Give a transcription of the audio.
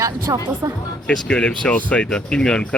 Ya 3 hafta sonra. Keşke öyle bir şey olsaydı. Bilmiyorum.